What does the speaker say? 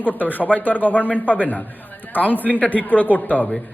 করতে হবে, সবাই তো আর গভর্নমেন্ট পাবে না, তো কাউন্সিলিংটা ঠিক করে করতে হবে।